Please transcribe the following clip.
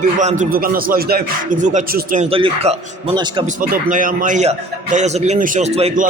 Убиваем друг друга, наслаждаем, друг друга чувствуем издалека. Монашка бесподобная моя, да я загляну еще в твои глаза.